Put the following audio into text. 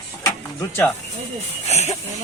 দুধ চা।